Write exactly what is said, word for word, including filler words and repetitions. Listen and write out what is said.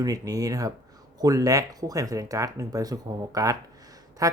Unit นี้นะครับ คุณและคู่แข่งแสดงการ์ดหนึ่งใบสุดของการ์ด ถ้า